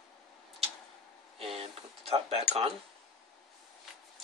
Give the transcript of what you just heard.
And put the top back on.